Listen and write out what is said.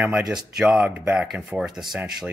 I just jogged back and forth essentially.